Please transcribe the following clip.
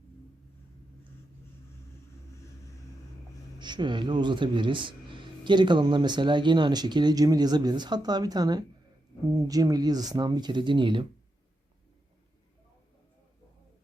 Şöyle uzatabiliriz. Geri kalanında mesela yine aynı şekilde Cemil yazabiliriz. Hatta bir tane Cemil yazısından bir kere deneyelim.